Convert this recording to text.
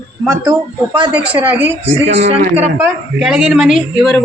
ಮತ್ತು ಉಪಾಧ್ಯಕ್ಷರಾಗಿ ಶ್ರೀ ಶಂಕರಪ್ಪ ಕೆಳಗಿನಮನಿ ಇವರು.